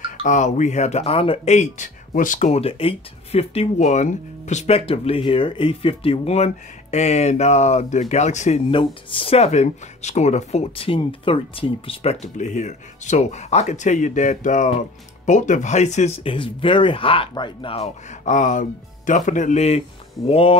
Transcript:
We have the Honor 8 was scored to 851 prospectively here, 851, and the Galaxy Note 7 scored a 1413 prospectively here. So I can tell you that both devices is very hot right now. Definitely warm.